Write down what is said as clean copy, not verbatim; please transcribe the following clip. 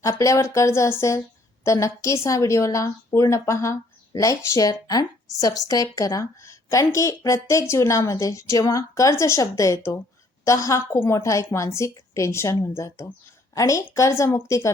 आपल्यावर कर्ज असेल तर नक्कीच हा व्हिडिओला पूर्ण पहा, like, share and subscribe करा. कारण की प्रत्येक जीवनामध्ये जेव्हा कर्ज शब्द येतो तर हा खूप मोठा एक मानसिक टेन्शन होऊन जातो आणि कर्जमुक्ती.